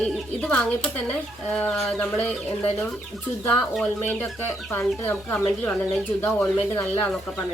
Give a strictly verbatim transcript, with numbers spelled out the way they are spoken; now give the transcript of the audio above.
ഇത് വാങ്ങിയപ്പോൾ തന്നെ നമ്മൾ എന്തായാലും ജുദ ഓയിൻമെന്റ് ഒക്കെ പറഞ്ഞിട്ട് നമുക്ക് കമൻറ്റിൽ വന്നിട്ടുണ്ടെങ്കിൽ ജുദ ഓയിൻമെൻറ്റ് നല്ലതാണെന്നൊക്കെ പറഞ്ഞിട്ട്.